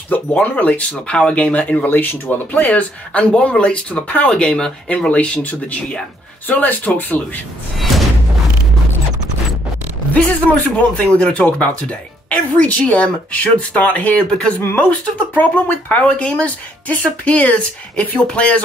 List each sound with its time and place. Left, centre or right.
0.1 s speech: left
2.6 s speech: centre
10.1 s speech: centre
14.6 s speech: left
14.9 s speech: left